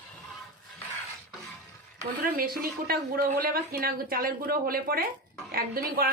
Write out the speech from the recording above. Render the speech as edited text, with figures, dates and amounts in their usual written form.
বন্ধুরা, মেশিনি কোটা গুঁড়ো হলে বা কিনা চালের গুঁড়ো হলে পরে একদমই গরম।